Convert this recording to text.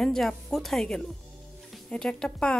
যে কোথায় গেল। এটা একটা।